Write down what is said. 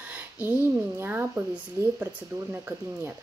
И меня повезли в процедурный кабинет.